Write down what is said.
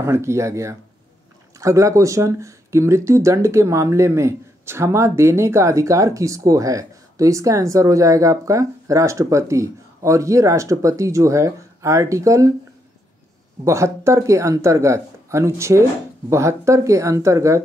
किया गया। अगला क्वेश्चन कि मृत्यु दंड के मामले में क्षमा देने का अधिकार किसको है? तो इसका आंसर हो जाएगा आपका राष्ट्रपति। और ये राष्ट्रपति जो है आर्टिकल 72 के अंतर्गत, अनुच्छेद 72 के अंतर्गत।